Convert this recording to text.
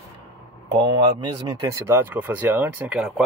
Com a mesma intensidade que eu fazia antes, né, que era